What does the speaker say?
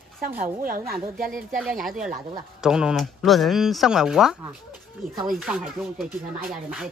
3块5，要是那都点两家都要拉走了。中中中，罗森3块5啊。啊，一早3块9，这几天买家的买。